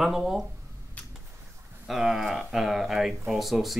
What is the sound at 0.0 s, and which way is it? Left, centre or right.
Speech, centre.